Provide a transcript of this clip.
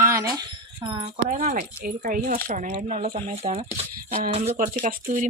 ഞാൻ കുറേ നാളായി, ഇത് കഴിഞ്ഞ വർഷമാണ് ഏട്ടനുള്ള സമയത്താണ് നമ്മൾ കുറച്ച് കസ്തൂരി.